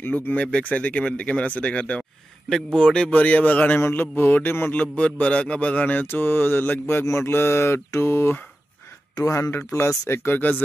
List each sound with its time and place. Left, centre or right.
0.0 s speech: left
3.8 s mantra: left
4.7 s speech: centre
7.1 s mantra: left
9.2 s speech: left
9.5 s mantra: left